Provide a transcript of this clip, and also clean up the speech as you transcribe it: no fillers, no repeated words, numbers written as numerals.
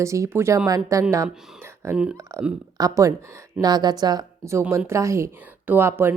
ही पूजा मांडताना आपण नागाचा जो मंत्र आहे तो आपण.